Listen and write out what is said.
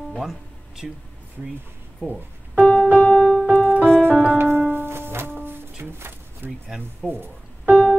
1, 2, 3, 4. 1, 2, 3, and 4.